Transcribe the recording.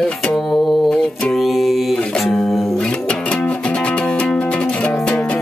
4, 3, 2, 1. 5, 4,